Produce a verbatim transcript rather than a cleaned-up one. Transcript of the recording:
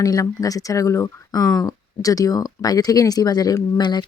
নিলাম গাছের চারাগুলো, যদিও বাইরে থেকে নিছি, বাজারে মেলা।